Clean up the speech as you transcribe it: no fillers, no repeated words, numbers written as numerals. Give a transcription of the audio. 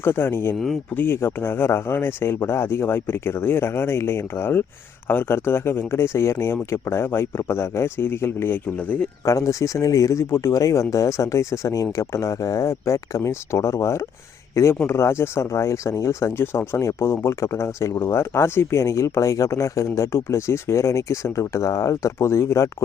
கொல்கத்தா அணியின் புதிய கேப்டனாக ரஹானே செயல்பட அதிக வாய்ப்பு இருக்கிறது. ரஹானே இல்லை என்றால் அவருக்கு அடுத்ததாக வெங்கடேஷ் ஐயர் நியமிக்கப்பட வாய்ப்பிருப்பதாக செய்திகள் வெளியாகியுள்ளது. கடந்த சீசனில் இறுதிப் போட்டி வரை வந்த சன்ரைசர்ஸ் அணியின் கேப்டனாக பேட் கமின்ஸ் தொடர்வார். இதேபோன்று ராஜஸ்தான் ராயல்ஸ் அணியில் சஞ்சு சாம்சன் எப்போதும் போல் கேப்டனாக செயல்படுவார். ஆர்சிபி அணியில் பழைய கேப்டனாக இருந்த டூப்ளசிஸ் வேறு அணிக்கு சென்று விட்டதால் தற்போது விராட் கோலி.